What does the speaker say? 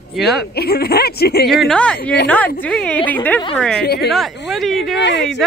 You're not. It matches. You're not doing anything different. You're not. What are you doing?